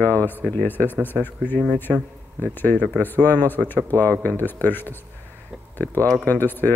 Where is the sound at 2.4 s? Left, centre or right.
Left.